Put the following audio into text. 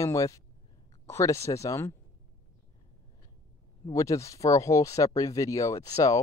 With criticism, which is for a whole separate video itself.